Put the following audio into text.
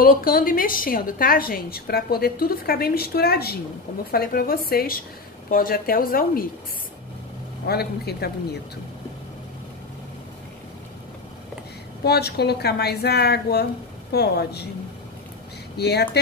Colocando e mexendo, tá, gente? Pra poder tudo ficar bem misturadinho. Como eu falei pra vocês, pode até usar o mix. Olha como que ele tá bonito. Pode colocar mais água, pode. E é até